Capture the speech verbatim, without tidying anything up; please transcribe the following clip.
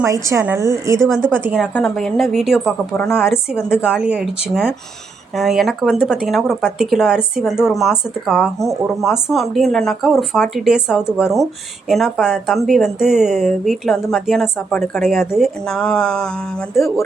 My channel. இது வந்து பார்த்திங்கனாக்கா நம்ம என்ன வீடியோ பார்க்க போகிறோன்னா, அரிசி வந்து காலி ஆகிடுச்சுங்க. எனக்கு வந்து பார்த்திங்கன்னா ஒரு பத்து கிலோ அரிசி வந்து ஒரு மாதத்துக்கு ஆகும். ஒரு மாதம் அப்படின்னு இல்லைனாக்கா ஒரு ஃபார்ட்டி டேஸ் ஆகுது வரும். ஏன்னா ப தம்பி வந்து வீட்டில் வந்து மத்தியான சாப்பாடு கிடையாது. நான் வந்து ஒரு.